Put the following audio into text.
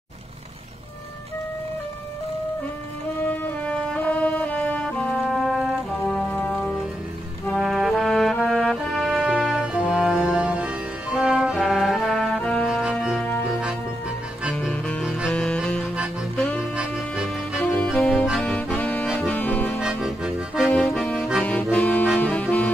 (no speech)